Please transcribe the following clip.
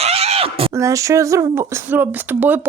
Знаєш, що я зроблю з тобою?